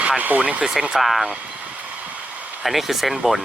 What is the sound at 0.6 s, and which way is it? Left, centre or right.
Speech, centre.